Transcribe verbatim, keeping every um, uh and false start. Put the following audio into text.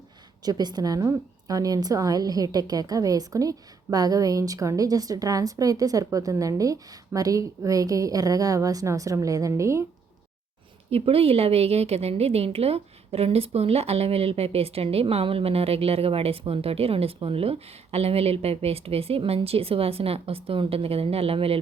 చూపిస్తున్నాను. Onions oil heat ఎక్కాక వేసుకుని బాగా వేయించుకోండి. జస్ట్ ట్రాన్స్ఫర్ అయితే సరిపోతుందండి, మరి వేగి ఎర్రగా అవ్వాల్సిన అవసరం లేదండి. ఇప్పుడు ఇలా వేగాయి కదండి, దీంట్లో రెండు స్పూన్ల అల్లం వెల్లుల్లిపాయ పేస్ట్ అండి. మామూలు మనం రెగ్యులర్గా వాడే స్పూన్ తోటి రెండు స్పూన్లు అల్లం వెల్లుల్లిపాయ పేస్ట్ వేసి మంచి సువాసన వస్తూ ఉంటుంది కదండి అల్లం వెల్లుల్లి.